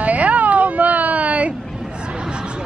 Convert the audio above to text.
Oh my.